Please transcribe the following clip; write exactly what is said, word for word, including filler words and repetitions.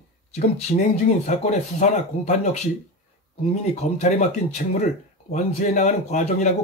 지금 진행 중인 사건의 수사나 공판 역시 국민이 검찰에 맡긴 책무를 완수해 나가는 과정이라고.